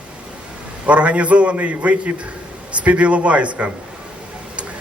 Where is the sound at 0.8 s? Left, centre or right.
Right.